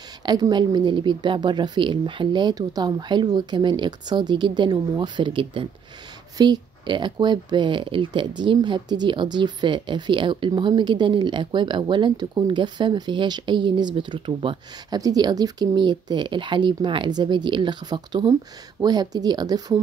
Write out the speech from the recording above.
أجمل من اللي بيتباع بره في المحلات، وطعمه حلو وكمان اقتصادي جدا وموفر جدا. في أكواب التقديم هبتدي أضيف في المهم جدا الأكواب أولا تكون جافة ما فيهاش أي نسبة رطوبة. هبتدي أضيف كمية الحليب مع الزبادي اللي خفقتهم، وهبتدي أضيفهم.